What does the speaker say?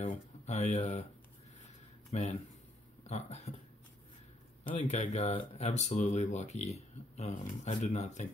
Man, I think I got absolutely lucky. I did not think